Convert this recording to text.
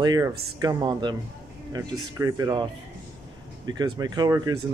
Layer of scum on them. I have to scrape it off because my coworkers in